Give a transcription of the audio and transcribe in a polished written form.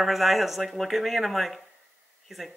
Of his eye, he'll just like look at me and I'm like, he's like,